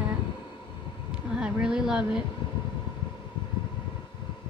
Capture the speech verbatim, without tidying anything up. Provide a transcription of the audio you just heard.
I really love it.